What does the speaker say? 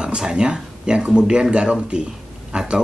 Bangsanya, yang kemudian Garongti atau